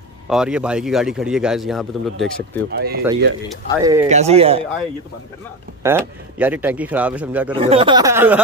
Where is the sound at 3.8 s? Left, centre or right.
Centre.